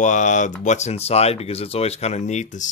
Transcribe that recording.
What's inside, because it's always kind of neat to